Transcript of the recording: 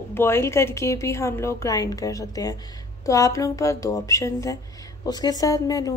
Boil करके भी हम लोग ग्राइंड कर सकते हैं। तो आप लोगों के पास दो ऑप्शन हैं। उसके साथ मैं लूँ।